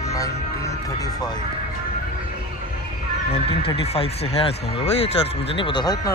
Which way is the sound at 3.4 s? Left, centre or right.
Centre.